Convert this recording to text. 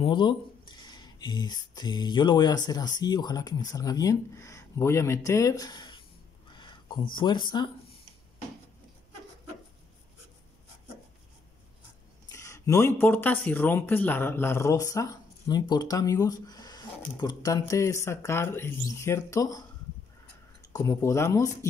Modo. Yo lo voy a hacer así, ojalá que me salga bien. Voy a meter con fuerza. No importa si rompes la rosa, no importa, amigos. Lo importante es sacar el injerto como podamos.